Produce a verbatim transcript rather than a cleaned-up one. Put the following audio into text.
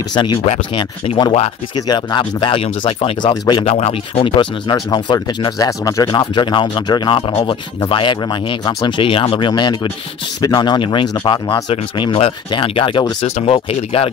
Percent of you rappers can. Then you wonder why these kids get up in albums and volumes. It's like funny because all these rate I'm going, I'll be the only person in this nursing home flirting, pinching nurses' asses when I'm jerking off and jerking homes and I'm jerking off and I'm over, you know, Viagra in my hand because I'm Slim Shady and I'm the real man who could spitting on onion rings in the parking lot, circling and screaming, well, down, you gotta go with the system. Whoa, Haley, you gotta.